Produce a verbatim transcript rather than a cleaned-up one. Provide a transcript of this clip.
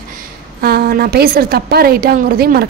நான் பேசுகிறது தப்பாக ரைட்டாங்கிறதையும் மறக்க.